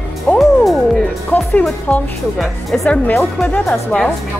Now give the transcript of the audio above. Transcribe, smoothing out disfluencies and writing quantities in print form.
Oh, coffee with palm sugar. Is there milk with it as well? Yes, milk.